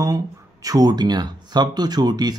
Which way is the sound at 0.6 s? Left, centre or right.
Right.